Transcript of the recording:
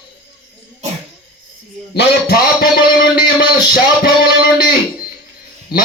మన పాపముల నుండి, మన శాపముల నుండి.